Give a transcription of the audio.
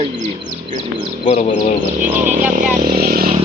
बरोबर बरोबर.